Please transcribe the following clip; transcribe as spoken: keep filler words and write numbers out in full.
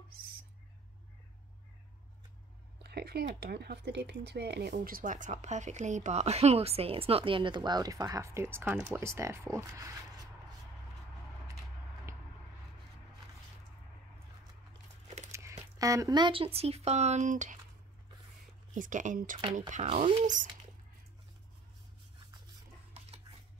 Hopefully I don't have to dip into it and it all just works out perfectly, but we'll see. It's not the end of the world if I have to. It's kind of what it's there for. Um, emergency fund is getting twenty pounds.